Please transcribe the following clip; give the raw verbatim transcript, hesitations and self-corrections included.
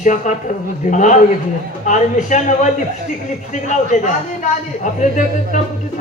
का तर दिना बघितलं. अरे मिशा नव, लिपस्टिक लिपस्टिक लावते त्या. आपल्या देखत का कुठे?